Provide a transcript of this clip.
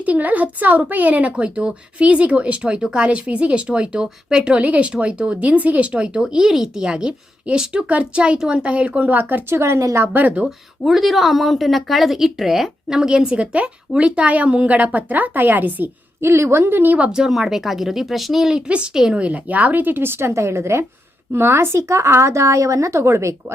ತಿಂಗಳಲ್ಲಿ 10,000 ರೂಪಾಯಿ ಏನೇನಕ್ಕೆ ಹೋಯ್ತು, ಫೀಸಿಗೆ ಎಷ್ಟು ಹೋಯ್ತು, ಕಾಲೇಜ್ ಫೀಸಿಗೆ ಎಷ್ಟು ಹೋಯ್ತು, ಪೆಟ್ರೋಲಿಗೆ ಎಷ್ಟು ಹೋಯ್ತು, ದಿನಸಿಗೆ ಎಷ್ಟು ಹೋಯ್ತು, ಈ ರೀತಿಯಾಗಿ ಎಷ್ಟು ಖರ್ಚಾಯಿತು ಅಂತ ಹೇಳ್ಕೊಂಡು ಆ ಖರ್ಚುಗಳನ್ನೆಲ್ಲ ಬರೆದು ಉಳಿದಿರೋ ಅಮೌಂಟನ್ನು ಕಳೆದು ಇಟ್ಟರೆ ನಮಗೇನು ಸಿಗುತ್ತೆ? ಉಳಿತಾಯ ಮುಂಗಡ ಪತ್ರ ತಯಾರಿಸಿ. ಇಲ್ಲಿ ಒಂದು ನೀವು ಅಬ್ಸರ್ವ್ ಮಾಡಬೇಕಾಗಿರೋದು, ಈ ಪ್ರಶ್ನೆಯಲ್ಲಿ ಟ್ವಿಸ್ಟ್ ಏನೂ ಇಲ್ಲ. ಯಾವ ರೀತಿ ಟ್ವಿಸ್ಟ್ ಅಂತ ಹೇಳಿದ್ರೆ, ಮಾಸಿಕ ಆದಾಯವನ್ನು ತಗೊಳ್ಬೇಕು.